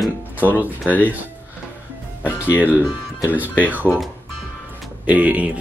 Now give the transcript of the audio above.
Todos los detalles. Aquí el espejo.